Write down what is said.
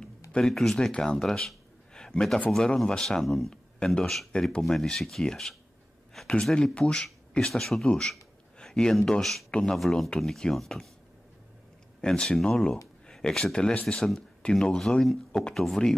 περί τους 10 άνδρας με τα φοβερών βασάνων εντός ερειπωμένης οικίας, τους δε λοιπούς εις τας οδούς ή εντός των αυλών των οικειών των. Εν συνόλω εξετελέστησαν την 8η Οκτωβρίου.